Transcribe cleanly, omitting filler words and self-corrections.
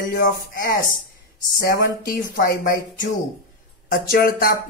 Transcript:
Value of S 75 by 2. અચળ તાપમાન.